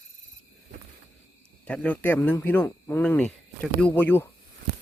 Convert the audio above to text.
จัดเร็วแต้มหนึ่งพี่น้องมองนึงนี่จักอยู่บ่อยู่